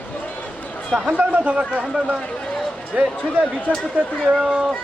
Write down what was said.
자, 한 발만 더 갈까요? 한 발만. 네, 최대한 밀착 부탁드려요.